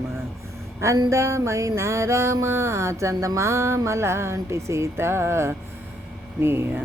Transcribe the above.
అందమైన రామ చందమామ లాంటి సీత నీ.